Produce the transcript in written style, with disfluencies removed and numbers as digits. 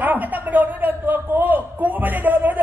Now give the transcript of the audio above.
ไม่ต้องมาโดนเนื้อโดนตัวกู กูก็ไม่ได้เดินเนื้อ